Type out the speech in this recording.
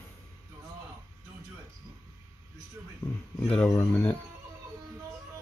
A little over a minute.